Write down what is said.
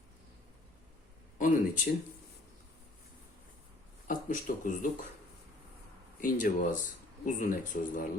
Onun için 69'luk ince boğaz uzun egzozlarla.